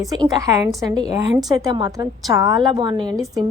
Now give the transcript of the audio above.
ఇంకా హ్యాండ్స్ అండి. హ్యాండ్స్ అయితే మాత్రం చాలా బాగున్నాయండి.